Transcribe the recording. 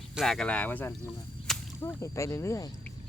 ลากะลาว่าซั่นมันว่า โอ้ยไปเรื่อยๆ